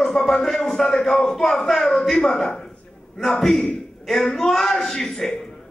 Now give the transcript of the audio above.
Παπανδρέου στα 18 αυτά ερωτήματα να πει, ενώ άρχισε.